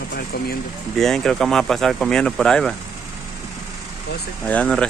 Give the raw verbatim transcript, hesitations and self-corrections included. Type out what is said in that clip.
A pasar comiendo. Bien, creo que vamos a pasar comiendo por ahí, va. José. Allá en un